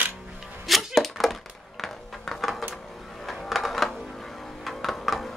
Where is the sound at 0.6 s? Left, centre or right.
Centre.